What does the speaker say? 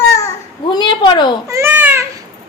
ঘুমিয়ে পড়ো।